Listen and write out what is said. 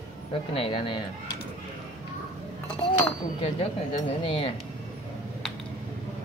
Rớt cái này ra nè. Tôi cho rớt này ra nữa nè.